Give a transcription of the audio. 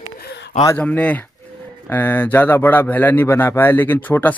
आज हमने ज़्यादा बड़ा भैला नहीं बना पाया, लेकिन छोटा।